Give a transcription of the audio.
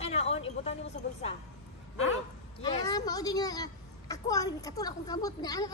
Anaon, ibutang nimo sa bulsa. Ah? Yes. Ah, mao din nga ako ang katol akong kamot nga.